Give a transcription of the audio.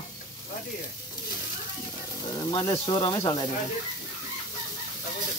मैले 16मै सल्टाइदिएँ।